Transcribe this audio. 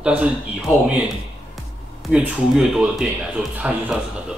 但是以后面越出越多的电影来说，它已经算是很冷。